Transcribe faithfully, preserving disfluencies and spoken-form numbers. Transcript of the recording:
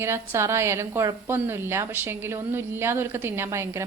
അച്ചാറായാലും കുഴപ്പമൊന്നുമില്ല. പക്ഷേ എങ്കിലും ഒന്നും ഇല്ലാതെ അവർക്ക് തിന്നാൻ ഭയങ്കര.